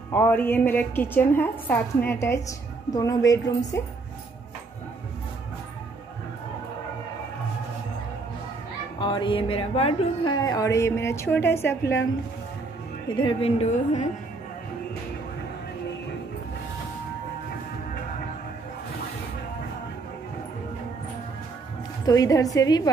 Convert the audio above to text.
और ये मेरा किचन है साथ में अटैच दोनों बेडरूम से। और ये मेरा बाथरूम है और ये मेरा छोटा सा पलंग, इधर विंडो है। तो इधर से भी।